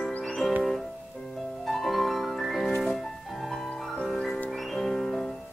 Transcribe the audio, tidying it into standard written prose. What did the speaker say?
(no speech)